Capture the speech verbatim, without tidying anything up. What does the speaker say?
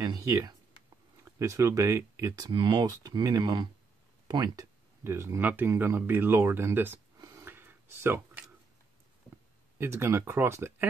And here. This will be its most minimum point. There's nothing gonna be lower than this. So it's gonna cross the